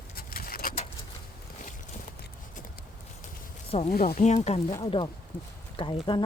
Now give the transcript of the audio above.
สองดอกเฮี้ยงกันเดี๋ยวเอาดอก ไก่ก็เนาะ